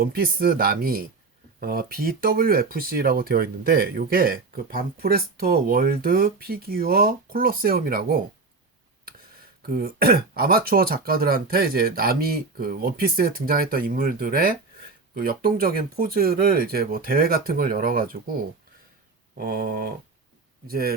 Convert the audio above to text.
원피스 나미 BWFC라고 되어 있는데 요게 그 반프레스토 월드 피규어 콜로세움이라고 그 아마추어 작가들한테 이제 나미 그 원피스에 등장했던 인물들의 그 역동적인 포즈를 이제 뭐 대회 같은 걸 열어가지고 이제.